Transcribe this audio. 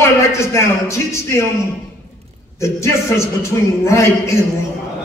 Write this down. Teach them the difference between right and wrong.